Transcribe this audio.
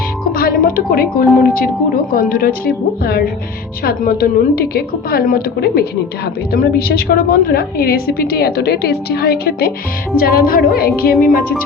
খুব ভালো মতো করে গোলমরিচের গুঁড়ো, গন্ধরাজ লেবু আর স্বাদ মতো নুনটিকে খুব ভালো মতো করে মেখে নিতে হবে। তোমরা বিশ্বাস করো বন্ধুরা, এই রেসিপিটি এতটাই টেস্টি হয় খেতে, যারা ধরো একঘেয়েমি মাছের